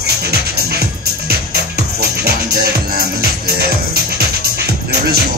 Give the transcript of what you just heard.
And tender, but one dead lamb is there. There is no